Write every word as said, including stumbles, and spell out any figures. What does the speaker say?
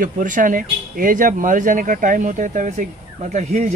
जो पोर्शन है ये जब मर जाने का टाइम होता है तब ऐसे मतलब हिल।